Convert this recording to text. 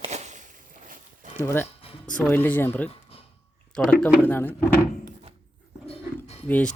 ഇവിടെ സോയിലിന്റെ ചേമ്പർ തുടക്കം വരുന്നതാണ്. വേസ്റ്റ്.